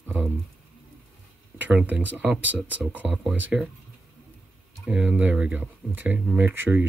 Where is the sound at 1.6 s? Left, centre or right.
Centre.